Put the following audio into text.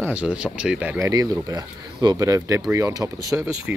So that's not too bad round here. A little bit of debris on top of the surface, a few